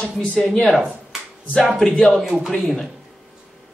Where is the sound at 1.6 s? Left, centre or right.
Centre.